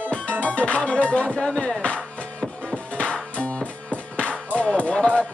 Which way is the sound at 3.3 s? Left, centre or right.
Left.